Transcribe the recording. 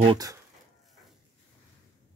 Hod.